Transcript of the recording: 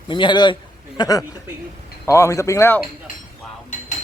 ไม่มีอะไรเลย มีสปริง อ๋อ มีสปริงแล้ว กับวาล์วมี